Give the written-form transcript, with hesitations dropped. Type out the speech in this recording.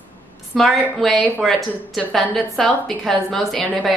Smart way for it to defend itself, because most antibiotics